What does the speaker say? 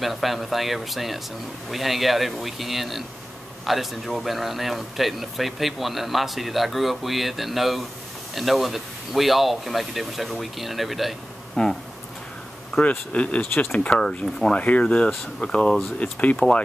Been a family thing ever since, and we hang out every weekend, and I just enjoy being around them and protecting the people in my city that I grew up with and know, and knowing that we all can make a difference every weekend and every day. Chris, it's just encouraging when I hear this, because it's people like